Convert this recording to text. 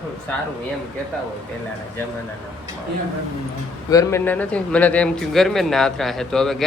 સારું એમ કહેતા હોય પહેલાના જમાનાના. ગરમીના નથી, મને તો એમ થયું ગરમીના હાથરા છે તો હવે.